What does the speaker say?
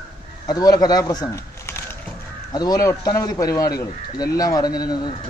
അതുപോലെ കഥാപ്രസംഗം, അതുപോലെ ഒട്ടനവധി പരിപാടികൾ, ഇതെല്ലാം അറിഞ്ഞിരുന്നത്.